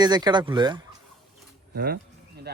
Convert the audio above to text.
এই যে কেডা খুলে? হ্যাঁ।